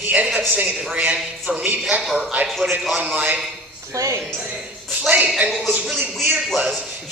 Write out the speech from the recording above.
He ended up saying at the very end, for me, pepper, I put it on my plate. Plate. And what was really weird was